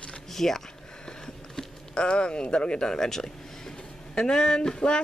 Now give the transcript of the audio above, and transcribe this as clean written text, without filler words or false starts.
Yeah. That'll get done eventually. And then last